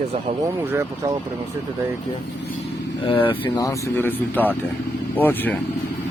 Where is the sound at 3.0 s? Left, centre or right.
Left.